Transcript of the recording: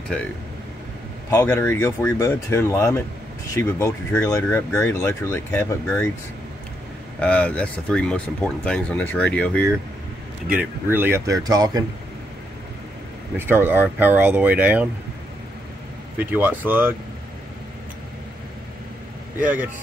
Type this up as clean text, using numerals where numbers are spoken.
Paul got it ready to go for you, bud. Tune alignment, Toshiba voltage regulator upgrade, electrolytic cap upgrades. That's the three most important things on this radio here to get it really up there talking. Let me start with RF power all the way down. 50 watt slug. Yeah, I got